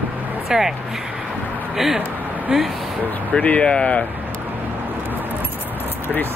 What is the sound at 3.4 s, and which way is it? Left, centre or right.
Speech, left.